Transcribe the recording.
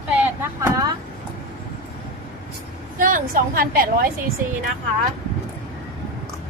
8นะคะ เครื่อง 2,800 ซีซีนะคะ